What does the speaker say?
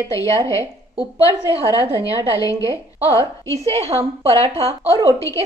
तैयार है। ऊपर से हरा धनिया डालेंगे और इसे हम पराठा और रोटी के।